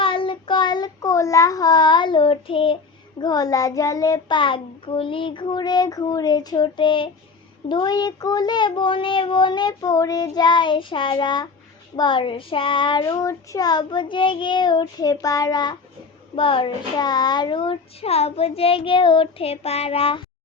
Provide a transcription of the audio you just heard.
Call call কোলাহল ওঠে, ঘোলা জলে পাকগুলি ঘুরে ঘুরে ছোটে। দুই কূলে বনে বনে পড়ে যায় সারা, বর্ষার উৎসব জেগে ওঠে পাড়া, বর্ষার উৎসব জেগে ওঠে পাড়া।